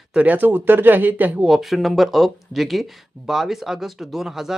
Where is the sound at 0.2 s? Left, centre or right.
Right.